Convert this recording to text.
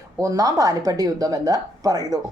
ഒന്നാം പാനിപ്പട്ട് യുദ്ധം എന്ന് പറയുന്നു.